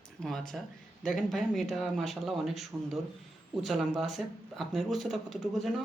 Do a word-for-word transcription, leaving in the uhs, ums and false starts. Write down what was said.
ও আচ্ছা, দেখেন ভাইয়া, মেয়েটা মাশাআল্লাহ অনেক সুন্দর, উঁচা লম্বা আছে। আপনার উচ্চতা কতটুকু যেন?